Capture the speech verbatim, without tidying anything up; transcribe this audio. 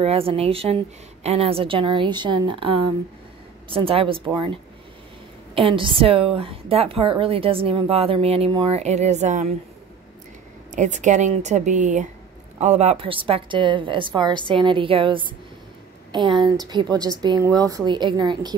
As a nation and as a generation um, since I was born. And so that part really doesn't even bother me anymore. It is, um, it's getting to be all about perspective as far as sanity goes, and people just being willfully ignorant and keep